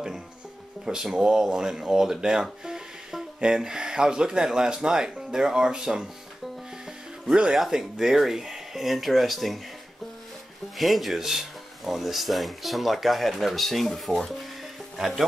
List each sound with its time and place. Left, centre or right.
0.8 s speech: centre
2.6 s music: centre
3.3 s speech: centre
7.2 s speech: centre
7.5 s speech: centre
10.8 s speech: centre